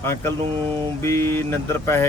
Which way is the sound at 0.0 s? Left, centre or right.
Centre.